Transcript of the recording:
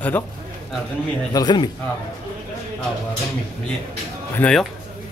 هذا؟ الغنمي هذا. هذا الغنمي. هو غنمي مليح. هنايا؟